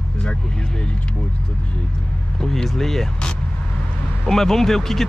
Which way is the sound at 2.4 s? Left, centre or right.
Centre.